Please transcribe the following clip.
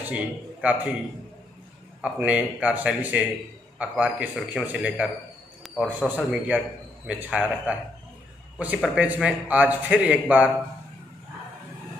काफ़ी अपने कार्यशैली से अखबार की सुर्खियों से लेकर और सोशल मीडिया में छाया रहता है। उसी परिप्रेक्ष्य में आज फिर एक बार।